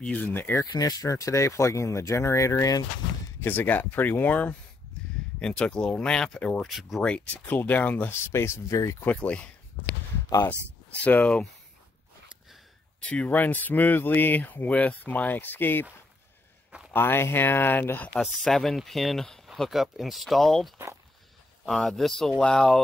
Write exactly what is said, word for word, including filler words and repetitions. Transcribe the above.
Using the air conditioner today, plugging the generator in because it got pretty warm and took a little nap. It works great. It cooled down the space very quickly. Uh, so to run smoothly with my Escape, I had a seven pin hookup installed. Uh, this allows